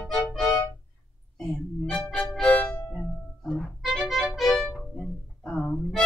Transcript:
N N O N.